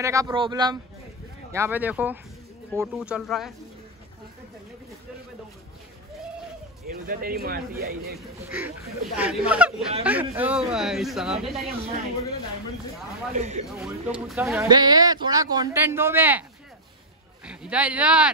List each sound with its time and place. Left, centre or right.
0.0 s a man's voice: centre
6.9 s speech: right
8.5 s a man's voice: centre
13.4 s speech: centre
13.7 s speech: centre
17.5 s a man's voice: centre